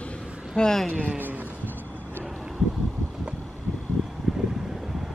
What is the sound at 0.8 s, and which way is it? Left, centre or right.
Speech, right.